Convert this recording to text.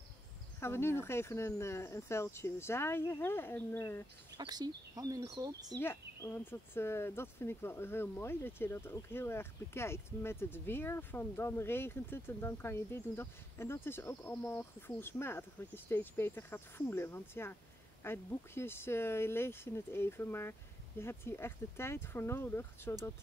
Gaan we nu nog even een veldje zaaien. Hè? En actie, handen in de grond. Ja, want dat vind ik wel heel mooi, dat je dat ook heel erg bekijkt met het weer. Van dan regent het en dan kan je dit doen, dat. En dat is ook allemaal gevoelsmatig, wat je steeds beter gaat voelen. Want ja, uit boekjes lees je het even, maar je hebt hier echt de tijd voor nodig, zodat